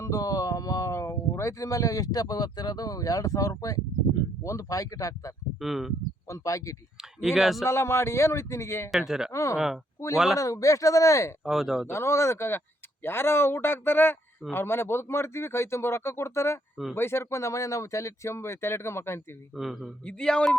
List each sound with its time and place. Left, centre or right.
0.0 s a sound: left
1.4 s speech: left
5.5 s speech: centre
6.2 s speech: left
7.2 s speech: centre
7.6 s speech: left
8.9 s speech: centre
9.3 s speech: left
9.6 s speech: centre
10.3 s speech: left
11.4 s speech: centre
11.9 s speech: left
19.5 s speech: centre
20.1 s a man's voice: centre